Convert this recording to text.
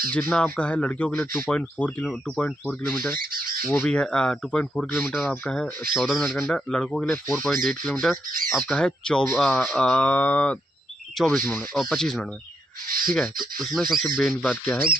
जितना आपका है लड़कियों के लिए 2.4 किलोमीटर वो भी है, 2.4 किलोमीटर आपका है 14 मिनट के अंदर। लड़कों के लिए 4.8 किलोमीटर आपका है 24 मिनट और 25 मिनट में, ठीक है। तो उसमें सबसे मेन बात क्या है?